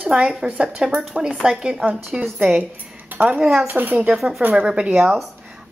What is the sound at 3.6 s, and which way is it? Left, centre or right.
Speech, right.